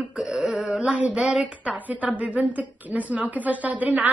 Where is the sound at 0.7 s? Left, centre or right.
Right.